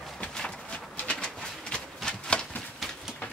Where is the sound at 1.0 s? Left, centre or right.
Left.